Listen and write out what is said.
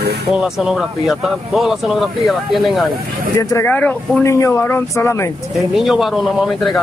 Con la sonografía, toda la sonografía la tienen ahí. ¿Te entregaron un niño varón solamente? El niño varón nada más me entregaron.